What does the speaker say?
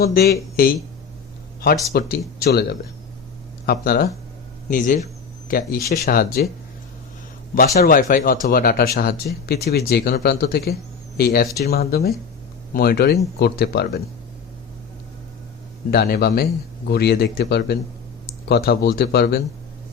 মধ্যে এই হটস্পটটি চলে যাবে। আপনারা নিজের ইসের সাহায্যে, বাসার ওয়াইফাই অথবা ডাটার সাহায্যে পৃথিবীর যে কোনো প্রান্ত থেকে এই অ্যাপসটির মাধ্যমে মনিটরিং করতে পারবেন। ডানে বামে ঘুরিয়ে দেখতে পারবেন, কথা বলতে পারবেন।